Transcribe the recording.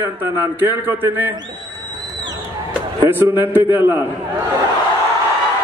ಅಂತ ನಾನು ಕೇಳ್ಕೊತೀನಿ. ಹೆಸರು ನೆನಪಿದೆಯಲ್ಲ?